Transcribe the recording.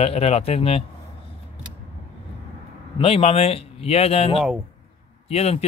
Relatywny. No i mamy 1 Wow. 1.